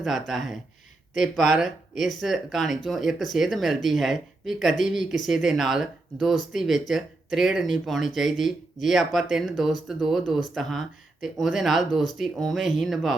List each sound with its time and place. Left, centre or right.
0.0 s speech: centre